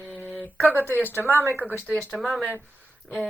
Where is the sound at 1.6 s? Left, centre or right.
Right.